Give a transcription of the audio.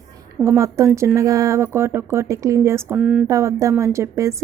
ఇంకా మొత్తం చిన్నగా ఒక్కొక్కటి ఒక్కొక్కటి క్లీన్ చేసుకుంటా వద్దామని చెప్పేసి.